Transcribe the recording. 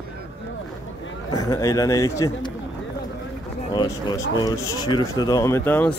Aylanaylikchi. Xo'sh, xo'sh, xo'sh, yurishda davom etamiz.